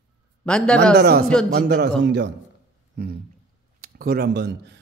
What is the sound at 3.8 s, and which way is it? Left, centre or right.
Speech, right.